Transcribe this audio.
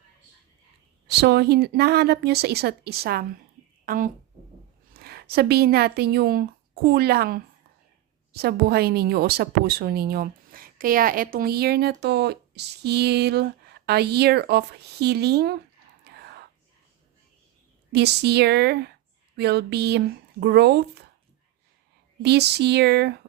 So, nahanap nyo sa isa't isa ang, sabihin natin, yung kulang sa buhay ninyo o sa puso ninyo. Kaya etong year na to is a year of healing. This year will be growth. This year